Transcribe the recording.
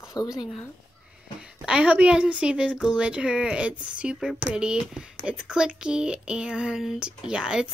Closing up. I hope you guys can see this glitter. It's super pretty. It's clicky, and yeah, it's